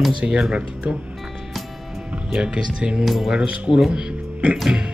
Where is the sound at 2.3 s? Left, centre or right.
Centre.